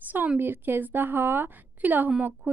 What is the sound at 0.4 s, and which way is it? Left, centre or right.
A woman's voice, right.